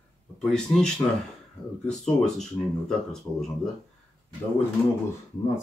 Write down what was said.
Пояснично-крестцовое сочленение вот так расположено, да? Доводим ногу над